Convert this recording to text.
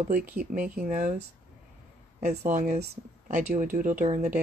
Probably keep making those as long as I do a doodle during the day.